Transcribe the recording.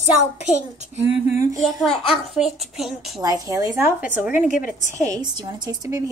So pink. Like my outfit pink. Like Haley's outfit. So we're going to give it a taste. Do you want to taste it, baby?